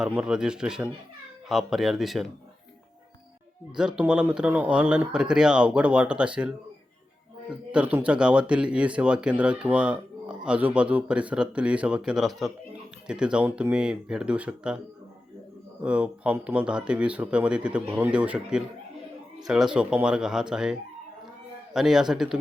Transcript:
Farmer registration हा पर्याय दिसेल. जर तुम्हाला मित्रांनो ऑनलाईन प्रक्रिया अवघड वाटत असेल, तर तुमच्या गावातील ई सेवा केंद्र किंवा आजूबाजू परिसरातील ई सेवा केंद्र असतात, तिथे जाऊन तुम्ही भेट देऊ शकता. फॉर्म तुम्हाला 10 ते 20 रुपयामध्ये तिथे भरून देऊ शकतील. सगळ्यात सोपा मार्ग हाच आहे आणि यासाठी तुम्ही.